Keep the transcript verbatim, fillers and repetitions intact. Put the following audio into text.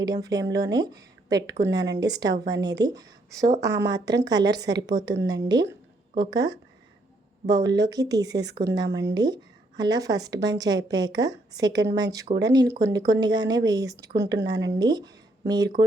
Medium ఫ్లేమ్లోనే పెట్టుకున్నానండి stove అనేది. సో ఆ మాత్రం కలర్ సరిపోతుందండి. ఒక బౌల్లోకి తీసేసుకుందామండి. అలా ఫస్ట్ బంచ్ అయిపోయాక సెకండ్ బంచ్ కూడా నేను కొన్ని కొన్నిగానే వేసుకుంటున్నానండి. మీరు కూడా.